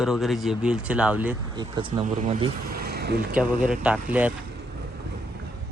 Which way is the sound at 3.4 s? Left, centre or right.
Centre.